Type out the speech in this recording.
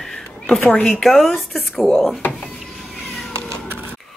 Before he goes to school.